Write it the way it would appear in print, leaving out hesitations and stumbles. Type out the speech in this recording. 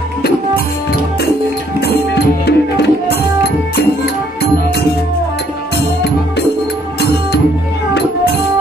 (no speech)